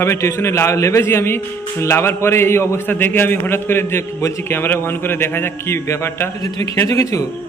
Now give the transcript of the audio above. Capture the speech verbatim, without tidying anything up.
তবে স্টেশনে লেবেছি আমি, লাভার পরে এই অবস্থা দেখে আমি হঠাৎ করে বলছি ক্যামেরা অন করে দেখা যাক কি ব্যাপারটা। যে তুমি খেয়েছো কিছু?